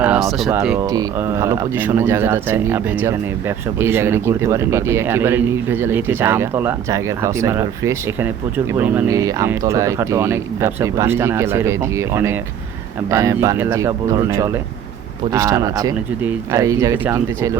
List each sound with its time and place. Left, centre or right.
0.0 s speech: centre